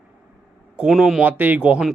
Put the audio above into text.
কোনো মতেই গ্রহণ।